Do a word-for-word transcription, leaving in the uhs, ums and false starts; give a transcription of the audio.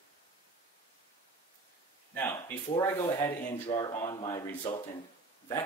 Now, before I go ahead and draw on my resultant vector,